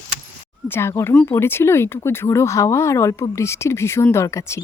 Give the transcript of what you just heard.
যা গরম পড়েছিল, এইটুকু ঝোড়ো হাওয়া আর অল্প বৃষ্টির ভীষণ দরকার ছিল।